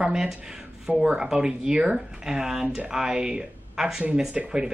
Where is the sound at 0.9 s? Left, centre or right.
Centre.